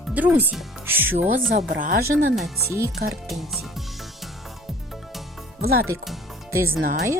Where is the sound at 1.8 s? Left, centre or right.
Right.